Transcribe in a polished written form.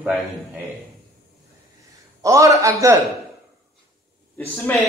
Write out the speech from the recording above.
Prime है। और अगर इसमें।